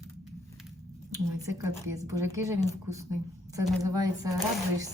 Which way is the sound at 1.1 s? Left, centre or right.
Centre.